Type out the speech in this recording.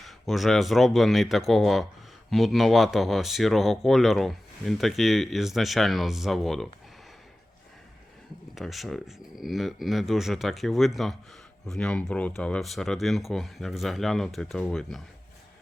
Уже зроблений такого мутноватого сірого кольору. Він такий изначально з заводу. Так що не дуже так і видно в ньому бруд, але всерединку, як заглянути, то видно.